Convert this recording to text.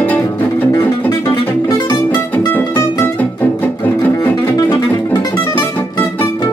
(no speech)